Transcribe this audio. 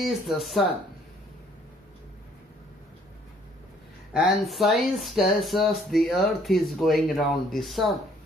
Is the sun. And science tells us the earth is going round the sun.